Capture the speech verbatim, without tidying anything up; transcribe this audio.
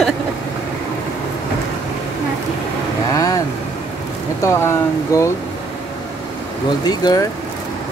Yan. Ito ang gold. Gold digger.